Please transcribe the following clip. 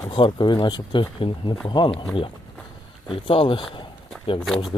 У Харкові начебто і непогано, ну як. Літали, як завжди.